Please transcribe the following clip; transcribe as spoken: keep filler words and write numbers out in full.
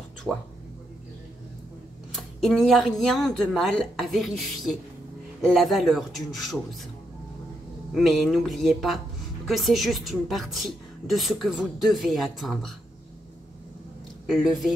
Toi. Il n'y a rien de mal à vérifier la valeur d'une chose. Mais n'oubliez pas que c'est juste une partie de ce que vous devez atteindre. Levez.